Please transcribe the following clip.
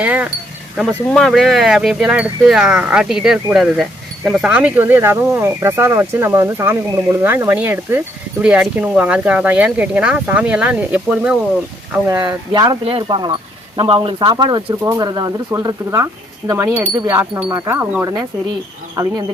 நம்ம சும்மா அப்படியே அப்படி எப்படியெல்லாம் எடுத்து ஆட்டிக்கிட்டே இருக்கக்கூடாது. இதை நம்ம சாமிக்கு வந்து ஏதாவது பிரசாதம் வச்சு நம்ம வந்து சாமி கும்பிடும் பொழுது தான் இந்த மணியை எடுத்து இப்படி அடிக்கணுங்குவாங்க. அதுக்காக தான். ஏன்னு கேட்டிங்கன்னா சாமியெல்லாம் எப்போதுமே அவங்க தியானத்திலே இருப்பாங்களாம். நம்ம அவங்களுக்கு சாப்பாடு வச்சுருக்கோங்கிறத வந்துட்டு சொல்கிறதுக்கு தான் இந்த மணியை எடுத்து இப்படி ஆட்டினோம்னாக்கா அவங்க உடனே சரி அப்படின்னு.